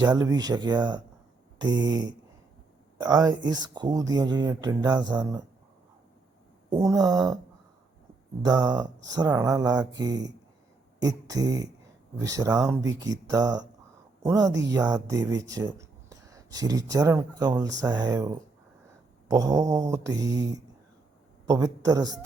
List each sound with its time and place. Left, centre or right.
0.0 s speech: centre
6.7 s speech: centre
8.4 s a man's voice: centre